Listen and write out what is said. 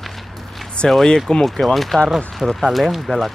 Se oye como que van carros, pero está lejos de la